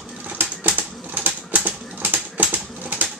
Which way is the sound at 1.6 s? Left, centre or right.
Right.